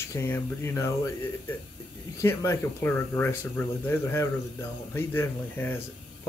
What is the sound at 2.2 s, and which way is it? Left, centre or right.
Speech, centre.